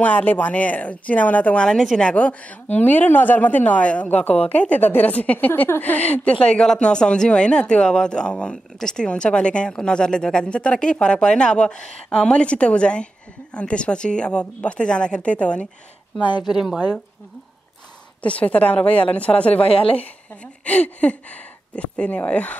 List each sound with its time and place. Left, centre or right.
0.0 s a woman's voice: left
1.6 s a woman's voice: centre
2.1 s a woman's voice: left
6.4 s speech: centre
16.4 s speech: centre
18.2 s speech: left
20.6 s speech: left